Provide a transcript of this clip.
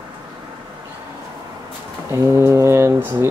And the